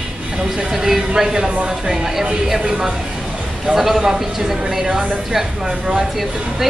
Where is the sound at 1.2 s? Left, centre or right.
Right.